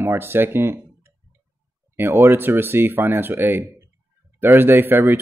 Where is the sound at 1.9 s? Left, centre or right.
Right.